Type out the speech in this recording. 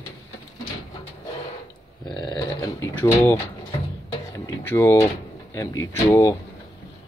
Empty drawer, empty drawer, empty drawer.